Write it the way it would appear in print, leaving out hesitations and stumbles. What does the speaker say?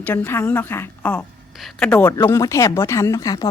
จนพังเนาะค่ะ ออกกระโดดลงมาแทบบ่ทันเนาะค่ะ